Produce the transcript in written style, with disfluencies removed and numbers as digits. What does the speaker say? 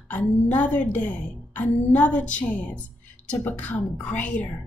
Another day, another chance to become greater.